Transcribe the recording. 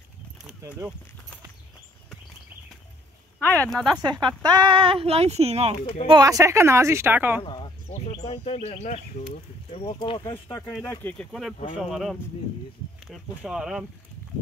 Entendeu? Aí, Ednaldo, a cerca até lá em cima, ó. Ou a cerca não, as estacas, ó. Você tá entendendo, né? Eu vou colocar essa estaca ainda aqui, que quando ele puxar o arame, ele puxar o arame.